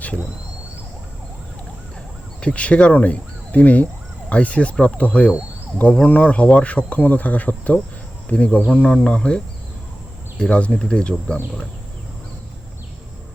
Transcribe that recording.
ছিলেন। ঠিক সে কারণেই তিনি আইসিএস প্রাপ্ত হয়েও, গভর্নর হওয়ার সক্ষমতা থাকা সত্ত্বেও তিনি গভর্নর না হয়ে এই রাজনীতিতেই যোগদান করেন।